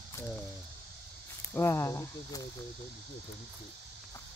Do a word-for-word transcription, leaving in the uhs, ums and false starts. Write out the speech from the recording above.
예. 와. 저, 저, 저, 저, 저 밑에, 저 밑에.